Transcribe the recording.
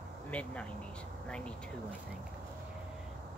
Mid-90s, 92 I think.